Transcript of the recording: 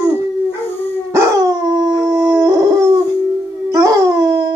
(no speech)